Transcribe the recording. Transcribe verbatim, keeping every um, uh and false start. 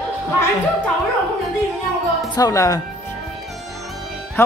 Mà trước cháu rồi không nhắn tin với nhau cơ. Sao là?